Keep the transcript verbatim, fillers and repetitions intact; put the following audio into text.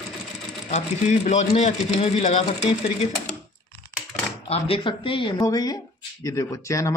आप किसी भी ब्लाउज में या किसी में भी लगा सकते हैं इस तरीके से। आप देख सकते हैं ये हो गई है। ये देखो चैन।